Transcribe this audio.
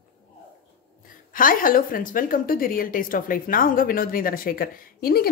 Hi hello friends, welcome to the real taste of life. நான் உங்கள் வினோதினி தனசேகர். இன்றைக்கி